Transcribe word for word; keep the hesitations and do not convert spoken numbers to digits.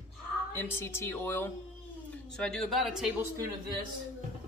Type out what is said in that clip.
M C T oil. So I do about a tablespoon of this.